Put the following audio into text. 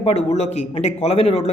ఊళ్ళోకి అంటే కొలవెని రోడ్లో.